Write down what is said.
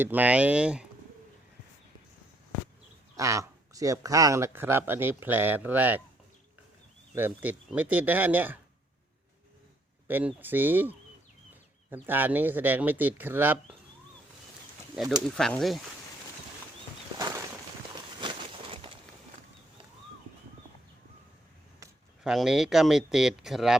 ติดไหม อ้าวเสียบข้างนะครับ อันนี้แผลแรก เริ่มติดไม่ติดนะฮะอันเนี้ย เป็นสี น้ำตาลนี้แสดงไม่ติดครับ เดี๋ยวดูอีกฝั่งสิ ฝั่งนี้ก็ไม่ติดครับ